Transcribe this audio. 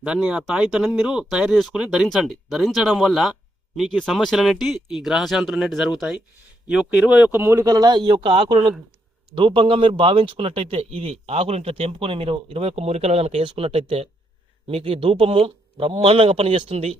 దాన్ని ఆ తాయితీ అనేది మీరు తయారు చేసుకుని ధరించండి. ధరించడం వల్ల మీకు ఈ సమస్యలు అనేవి, ఈ గ్రహశాంతులు అనేవి జరుగుతాయి. ఈ యొక్క 21 మూలికల ఈ యొక్క ఆకులను ధూపంగా మీరు భావించుకున్నట్టయితే, ఇది ఆకులు ఇంట్లో తెంపుకొని మీరు 21 మూలికలు కనుక వేసుకున్నట్టయితే మీకు ఈ ధూపము బ్రహ్మాండంగా పనిచేస్తుంది.